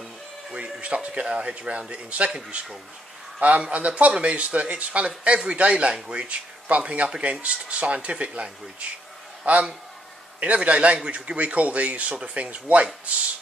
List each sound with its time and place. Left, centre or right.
0.5 s speech: right
3.3 s a man's voice: right